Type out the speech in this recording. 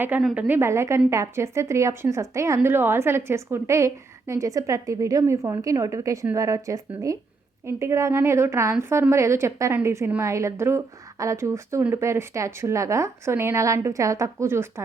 Icon ఉంటుంది. Bell icon tap చేస్తే 3 options వస్తాయి. అందులో ఆల్ సెలెక్ట్ చేసుకుంటే నేను చేసే ప్రతి వీడియో మీ ఫోన్కి నోటిఫికేషన్ ద్వారా వచ్చేస్తుంది. ఇంటికి రాగానే ఏదో ట్రాన్స్ఫార్మర్ ఏదో చెప్పారండి ఈ సినిమా. వీళ్ళిద్దరూ అలా చూస్తూ ఉండిపోయారు స్టాచ్యూ లాగా. సో నేను అలాంటివి చాలా తక్కువ చూస్తాను.